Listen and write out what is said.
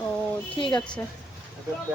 ও ঠিক আছে।